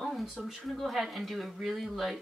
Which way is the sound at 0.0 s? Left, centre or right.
Centre.